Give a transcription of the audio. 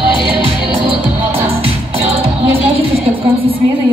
Мне кажется, что к концу смены.